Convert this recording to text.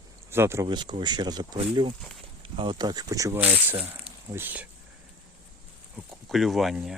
Завтра обов'язково ще разок пролью. А отак почувається ось окулювання.